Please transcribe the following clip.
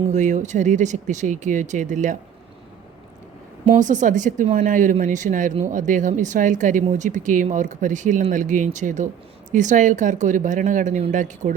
ശരീരശക്തി ക്ഷയിക്കുകയോ ചെയ്തില്ല. മോസസ് അതിശക്തിമാനായ ഒരു മനുഷ്യനായിരുന്നു. അദ്ദേഹം ഇസ്രായേൽക്കാരെ മോചിപ്പിക്കുകയും അവർക്ക് പരിശീലനം നൽകുകയും ചെയ്തു. ഇസ്രായേൽക്കാർക്ക് ഒരു ഭരണഘടന ഉണ്ടാക്കി കൊടുത്തു.